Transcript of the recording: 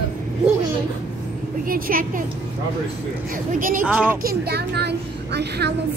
We're gonna track him. Strawberry syrup. We're gonna track him down on Halloween.